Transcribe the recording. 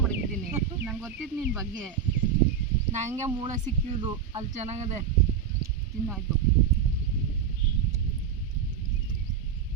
ಮಡಗಿದ್ದೀನಿ, ನಂಗೆ ಗೊತ್ತಿತ್ತು ನಿನ್ನ ಬಗ್ಗೆ. ನಂಗೆ ಮೂಳೆ ಸಿಕ್ಕಿದ್ದು ಅಲ್ಲಿ ಚೆನ್ನಾಗದೆ. ತಿನ್ನಾಯ್ತು.